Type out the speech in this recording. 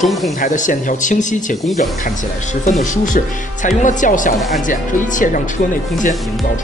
中控台的线条清晰且工整，看起来十分的舒适。采用了较小的按键，这一切让车内空间营造出。